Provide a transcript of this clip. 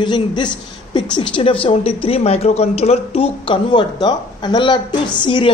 Using this PIC16F73 microcontroller to convert the analog to serial.